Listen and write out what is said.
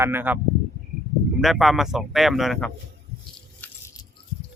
กันนะครับ ผมได้ปลามา2แต้มแล้วนะครับ